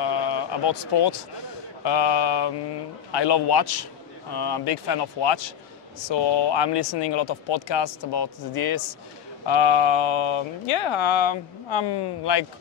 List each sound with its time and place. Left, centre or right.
0.0 s speech: left
9.5 s speech: left